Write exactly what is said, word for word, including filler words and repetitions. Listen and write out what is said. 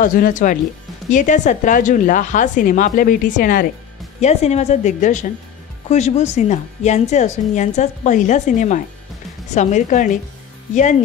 अजूनच वाढली. येत्या सतरा जूनला हा सिनेमा आपल्या भेटीस येणार आहे. या सिनेमाचं दिग्दर्शन खुशबू सिन्हा यांचे असून यांचा पहिला सिनेमा आहे. समीर कर्णिक यांनी.